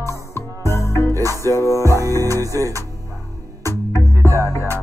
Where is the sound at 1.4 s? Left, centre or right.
Right.